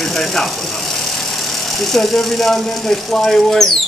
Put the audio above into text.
在大滚啊。 He says every now and then they fly away.